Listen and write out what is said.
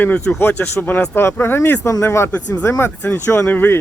Цю хочеш, щоб вона стала програмістом, не варто цим займатися, нічого не вийде.